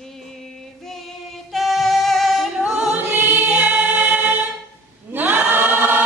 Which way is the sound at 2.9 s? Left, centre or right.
Right.